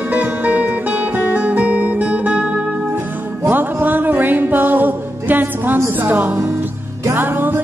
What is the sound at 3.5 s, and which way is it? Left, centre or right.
Music, right.